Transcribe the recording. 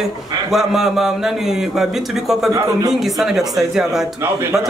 Nani, mabitu biko hapa biko mingi sana vya kusaidia watu. Watu.